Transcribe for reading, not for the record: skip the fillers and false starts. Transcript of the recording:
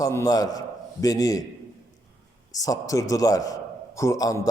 İnsanlar beni saptırdılar Kur'an'dan.